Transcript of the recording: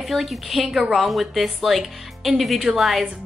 I feel like you can't go wrong with this like individualized